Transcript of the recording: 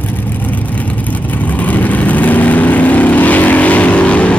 (no speech)